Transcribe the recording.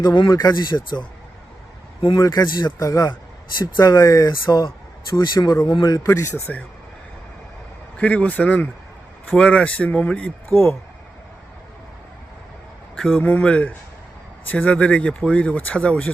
몸을 가지셨죠. 몸을 가지셨다가 십자가에서 죽으심으로 몸을 버리셨어요. 그리고서는 부활하신 몸을 입고 그 몸을 제자들에게 보이려고 찾아오셨.